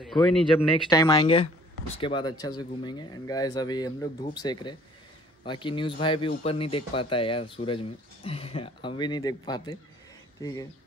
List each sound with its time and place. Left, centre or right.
0.0 s speech: centre
0.8 s speech: centre